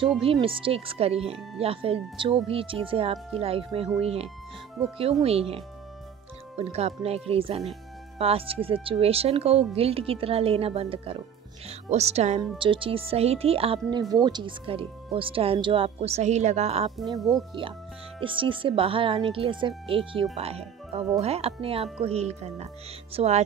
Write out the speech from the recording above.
जो भी मिस्टेक्स करी हैं या फिर जो भी चीज़ें आपकी लाइफ में हुई हैं वो क्यों हुई हैं, उनका अपना एक रीज़न है। पास्ट की सिचुएशन को गिल्ट की तरह लेना बंद करो। उस टाइम जो चीज़ सही थी आपने वो चीज़ करी, उस टाइम जो आपको सही लगा आपने वो किया। इस चीज़ से बाहर आने के लिए सिर्फ एक ही उपाय है और वो है अपने आप को हील करना। सो आज।